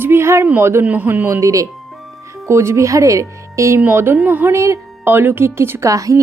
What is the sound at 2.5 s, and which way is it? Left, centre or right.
Speech, right.